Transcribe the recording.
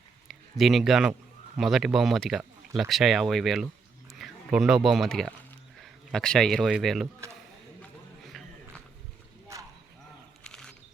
దీనికి గాను మొదటి బహుమతిగా 1,50,000, రెండో బహుమతిగా 1,20,000.